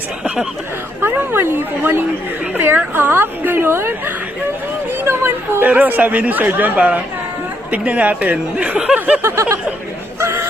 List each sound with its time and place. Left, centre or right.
1.0 s a woman's voice: right
9.0 s a sound: right
9.2 s speech: right